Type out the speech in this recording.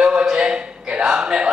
એવો છે કે રામને.